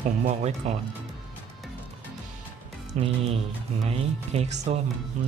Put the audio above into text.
ผมบอกไว้ก่อน นี่เห็นไหมเค้กส้ม